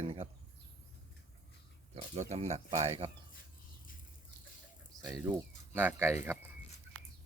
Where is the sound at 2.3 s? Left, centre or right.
Right.